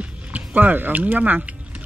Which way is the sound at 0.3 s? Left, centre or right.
Right.